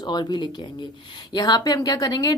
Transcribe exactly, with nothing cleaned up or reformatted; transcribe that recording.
और भी लेके आएंगे। यहाँ पे हम क्या करेंगे?